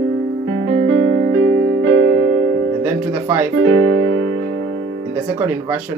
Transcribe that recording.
And then to the 5. In the second inversion,